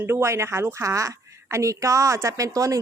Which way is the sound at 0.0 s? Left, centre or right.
Right.